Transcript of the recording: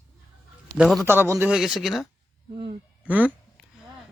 দেখো তো তারা বন্দী হয়ে গেছে কিনা। হুম।